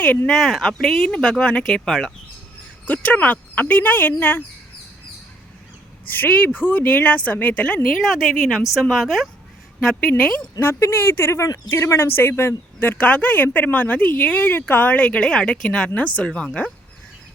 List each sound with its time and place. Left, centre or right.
0.3 s a woman's voice: centre
2.8 s speech: left
6.1 s speech: left
8.0 s a woman's voice: centre
9.8 s speech: centre
10.6 s speech: left; by 16.7 s centre